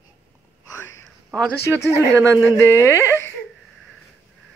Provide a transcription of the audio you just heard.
아저씨 같은 소리가 났는데?